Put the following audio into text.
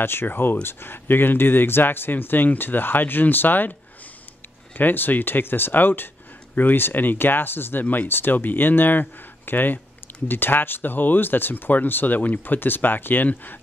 Your hose. You're going to do the exact same thing to the hydrogen side. Okay, so you take this out, release any gases that might still be in there. Okay, detach the hose. That's important so that when you put this back in,